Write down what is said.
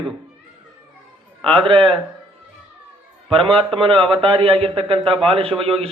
ಆದ್ರೆ ಪರಮಾತ್ಮನ ಅವತಾರಿಯಾಗಿರ್ತಕ್ಕಂಥ ಬಾಲಶಿವಯೋಗಿ.